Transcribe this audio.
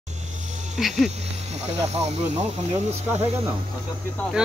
Não quer levar o meu não, que o meu não descarrega não.